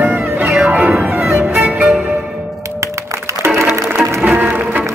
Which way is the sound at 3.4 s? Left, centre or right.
Right.